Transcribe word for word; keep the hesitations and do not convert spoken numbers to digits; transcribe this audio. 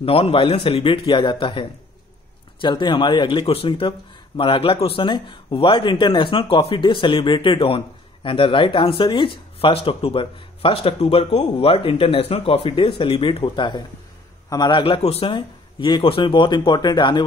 Non violence celebrate किया जाता है। चलते हैं हमारे अगले क्वेश्चन की तरफ। हमारा अगला क्वेश्चन है World International Coffee Day celebrated on, and the right answer is first October. First October को World International Coffee Day celebrate होता है। हमारा अगला क्वेश्चन है, ये क्वेश्चन भी बहुत इंपॉर्टेंट है, आने।